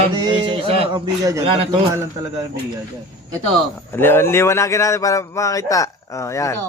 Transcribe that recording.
Hindi, ano, ang biga dyan. Tatlo nga lang talaga ang biga dyan. Ito. Liwanagin natin para makita. Oh, yan. Ito.